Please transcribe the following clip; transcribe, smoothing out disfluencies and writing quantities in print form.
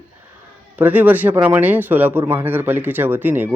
प्रतिवर्षाप्रमाणे सोलापूर महानगरपालिकेच्या वतीने.